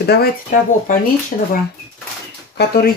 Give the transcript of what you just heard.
Давайте того помеченного, который